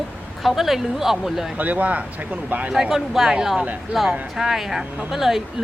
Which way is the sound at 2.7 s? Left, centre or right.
Centre.